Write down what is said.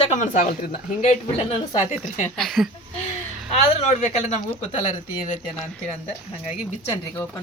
ಮನಸ್ಸಾಗಲ್ತ್ರಿ ಇದನ್ನ ಹಿಂಗೆ ಇಟ್ಬಿಡ್ಲ ನಾನು ಸಾತೈತ್ರಿ. ಆದ್ರೆ ನೋಡ್ಬೇಕಲ್ಲ, ನಮಗೂ ಕುತೂಹಲ ಇರುತ್ತೆ, ಏನೈತಿ ಅಂತೇಳಿ ಅಂದ. ಹಾಗಾಗಿ ಬಿಚ್ಚನ್ರಿ ಈಗ ಓಪನ್.